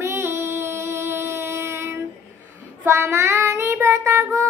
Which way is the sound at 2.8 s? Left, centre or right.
Right.